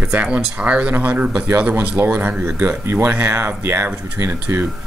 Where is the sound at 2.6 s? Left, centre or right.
Right.